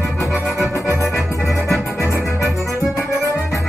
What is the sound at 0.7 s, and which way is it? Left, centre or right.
Music, left.